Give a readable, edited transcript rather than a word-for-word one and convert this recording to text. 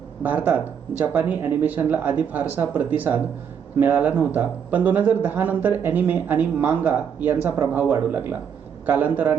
भारतात जपानी ॲनिमेशनला आधी फारसा प्रतिसाद मिळाला नव्हता, पण 2010 नंतर ॲनिमे आणि मांगा यांचा प्रभाव वाढू लागला. कालांतराने.